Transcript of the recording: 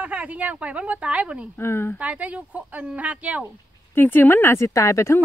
ฮากที่ย่างไปมันบ่ตายบ่นี่ เออ ตายแต่อยู่อันฮากแก้ว จริงๆ มันน่าสิตายไปทั้ง